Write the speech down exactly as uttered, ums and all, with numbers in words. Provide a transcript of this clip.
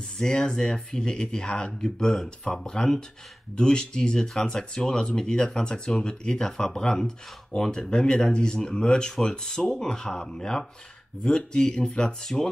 Sehr, sehr viele E T H geburnt, verbrannt durch diese Transaktion. Also mit jeder Transaktion wird Ether verbrannt. Und wenn wir dann diesen Merge vollzogen haben, ja, wird die Inflation